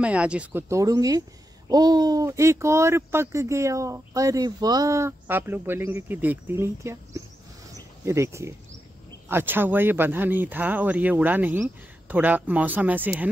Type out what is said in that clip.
मैं आज इसको तोड़ूंगी। ओ, एक और पक गया, अरे वाह। आप लोग बोलेंगे कि देखती नहीं क्या। ये देखिए, अच्छा हुआ ये बंधा नहीं था और ये उड़ा नहीं। थोड़ा मौसम ऐसे है।